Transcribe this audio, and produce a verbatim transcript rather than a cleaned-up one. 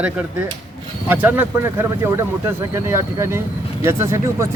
कार्यकर्ते अचानकपणे खरं म्हणजे एवढ्या मोठ्या संख्येने या ठिकाणी याच्यासाठी उपस्थित.